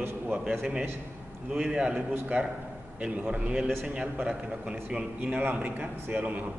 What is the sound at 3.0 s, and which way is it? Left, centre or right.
A man's voice, centre.